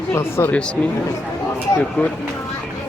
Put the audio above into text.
Oh, sorry. Excuse me. You good?